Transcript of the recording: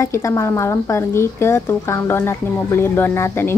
Kita malam-malam pergi ke tukang donat nih, mau beli donat, dan ini.